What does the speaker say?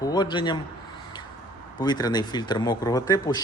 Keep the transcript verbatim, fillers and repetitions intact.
Охолодженням. Повітряний фільтр мокрого типу.